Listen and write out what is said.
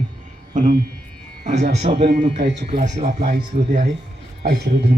म्हणून माझ्या सावधानी म्हणून काही चुकलं असेल, आपलं आईचं हृदय आहे, आईचं हृदय.